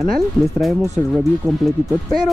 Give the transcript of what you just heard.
Canal les traemos el review completito, pero